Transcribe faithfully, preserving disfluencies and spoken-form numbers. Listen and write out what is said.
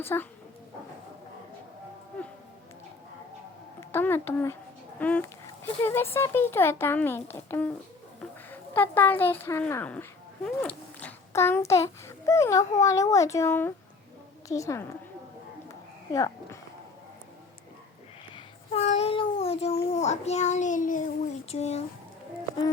စားတော့မတော့မอืมဖေဖေပဲဆက်ပြီးတွေ့တာမယ်တတတလေးဆန်းအောင်ဟွန်းကောင်းတယ်ပြီးတော့ဟိုလေးဝယ်ကြုံကြည့်စမ်းရော့ဟိုလေးလုံးဝယ်ကြုံဟိုအပြားလေးလေးဝယ်ကြုံ။